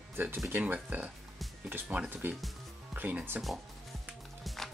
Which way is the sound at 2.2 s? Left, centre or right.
Right.